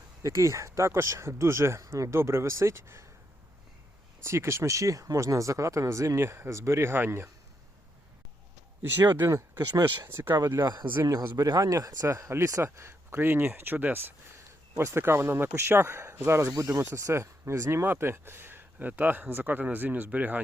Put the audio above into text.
Який також дуже добре висить. Ці кишмиші можна закладати на зимнє зберігання. І ще один кишмиш цікавий для зимнього зберігання — це Аліса в країні чудес. Ось така вона на кущах. Зараз будемо це все знімати та закладати на зимнє зберігання.